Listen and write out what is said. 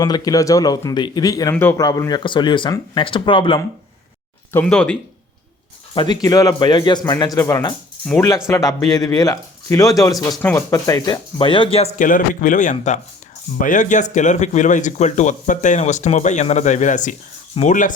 Kilojoule అవుతుంది. ఇది ఎనిమిదవ ప్రాబ్లం యొక్క solution. Next problem తొమ్మిదవది, 10 కిలోల బయోగ్యాస్ మండించడం వలన 3,75,000 కిలోజౌల్స్ ఉష్ణం ఉత్పత్తి అయితే బయోగ్యాస్ కెలోరిఫిక్ విలువ ఎంత? బయోగ్యాస్ కెలోరిఫిక్ విలువ is equal to ఉత్పత్తి అయిన ఉష్ణము బై ఇంధన ద్రవ్యరాశి. 3.